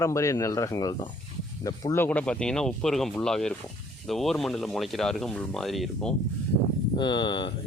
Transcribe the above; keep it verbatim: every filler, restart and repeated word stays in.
பாரம்பரிய நெல் ரகங்கள் தான். இந்த புல்லை கூட பார்த்திங்கன்னா உப்பு அருகம் புல்லாகவே இருக்கும். இந்த ஓர் மண்ணில் முளைக்கிற அருகம்புல் மாதிரி இருக்கும்.